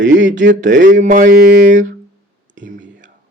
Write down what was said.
І дітей моїх. Ім'я.